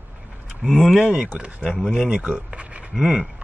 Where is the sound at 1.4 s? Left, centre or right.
Right.